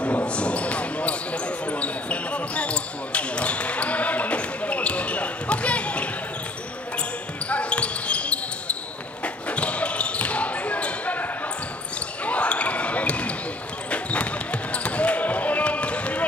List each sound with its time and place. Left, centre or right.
0.0 s basketball bounce: left
7.4 s basketball bounce: left
12.3 s basketball bounce: left